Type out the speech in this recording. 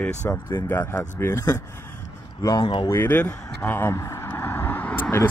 Is something that has been long awaited. It is.